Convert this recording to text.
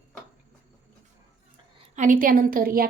आणि त्यानंतर या.